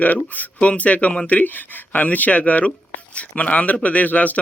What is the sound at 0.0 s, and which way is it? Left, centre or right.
Speech, left.